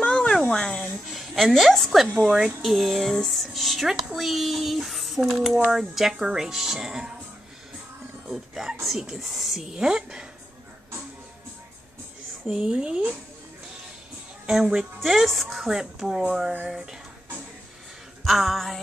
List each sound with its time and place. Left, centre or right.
0.0 s a sound: centre
2.1 s speech: centre
2.6 s speech: centre
8.3 s speech: centre
9.7 s speech: centre
12.4 s a woman's voice: centre
14.5 s speech: centre
18.2 s music: centre